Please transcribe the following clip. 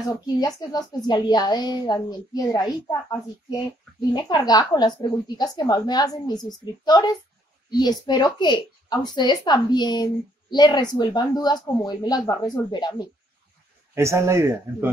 Orquídeas, que es la especialidad de Daniel Piedrahita, así que vine cargada con las preguntitas que más me hacen mis suscriptores y espero que a ustedes también les resuelvan dudas como él me las va a resolver a mí. Esa es la idea.